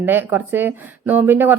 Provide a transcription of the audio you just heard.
കുറച്ച് നോമ്പിന്റെ.